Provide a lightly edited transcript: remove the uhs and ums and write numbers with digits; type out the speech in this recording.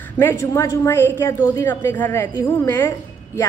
मैं जुम्मा जुम्मा 1 या 2 दिन अपने घर रहती हूँ। मैं।